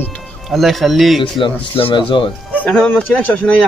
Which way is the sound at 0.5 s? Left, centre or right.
Centre.